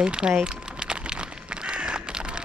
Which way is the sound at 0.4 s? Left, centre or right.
Right.